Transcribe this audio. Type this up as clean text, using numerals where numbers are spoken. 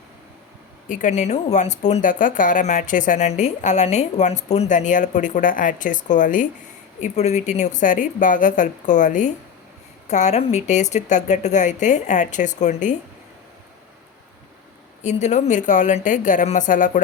ఇక్కడ నేను 1 స్పూన్ దాకా కారం యాడ్ చేశానండి. అలానే 1 స్పూన్ ధనియాల పొడి కూడా యాడ్ చేసుకోవాలి. ఇప్పుడు వీటిని ఒకసారి బాగా కలుపుకోవాలి. కారం మీ టేస్ట్కి తగ్గట్టుగా అయితే యాడ్ చేసుకోండి. ఇందులో మీరు కావాలంటే గరం మసాలా కూడా.